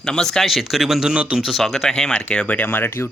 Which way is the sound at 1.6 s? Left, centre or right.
Centre.